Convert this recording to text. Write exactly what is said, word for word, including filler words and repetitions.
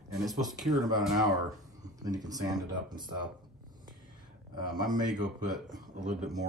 And it's supposed to cure in about an hour. Then you can sand it up and stuff. Um, I may go put a little bit more.